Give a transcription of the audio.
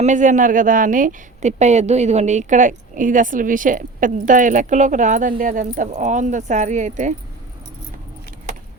Damage అన్నారు కదా అని తిప్పేయద్దు. ఇదిగోండి ఇక్కడ ఇది అసలు విషయ పెద్ద లెక్కలోకి రాదండి. అది ఎంత బాగుందో శారీ అయితే.